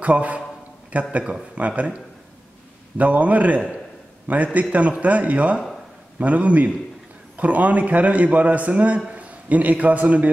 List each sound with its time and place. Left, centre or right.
0.0 s a man's voice: right
3.0 s a man's voice: right